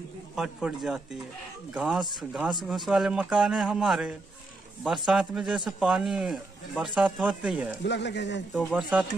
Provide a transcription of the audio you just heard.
फट फुट जाती है। घास घूस वाले मकान है हमारे। बरसात में जैसे पानी बरसात होती है तो बरसात।